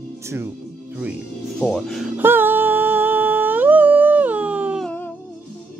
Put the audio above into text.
2, 3, 4.